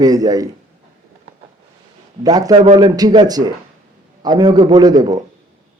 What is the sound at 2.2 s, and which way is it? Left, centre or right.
Speech, centre.